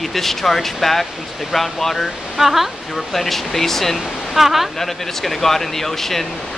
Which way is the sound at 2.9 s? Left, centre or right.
Centre.